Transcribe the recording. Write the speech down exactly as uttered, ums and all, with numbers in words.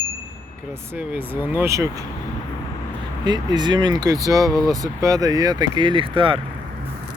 Красивий дзвоночок. І ізюмінкою цього велосипеда є такий ліхтар.